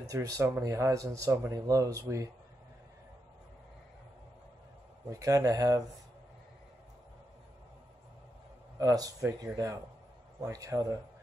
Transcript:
Through so many highs and so many lows, we kind of have us figured out, like how to